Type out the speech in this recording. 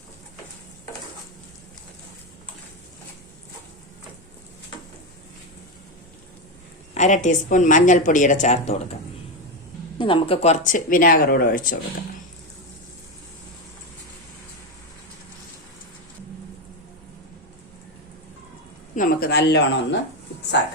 അര ടീസ്പൂൺ മഞ്ഞൾപ്പൊടിയുടെ ചേർത്ത് കൊടുക്കാം. ഇനി നമുക്ക് കുറച്ച് വിനാഗറോട് ഒഴിച്ചു കൊടുക്കാം. നമുക്ക് നല്ലോണം ഒന്ന് മിക്സാക്കാം.